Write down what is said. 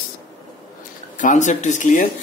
Concept is clear.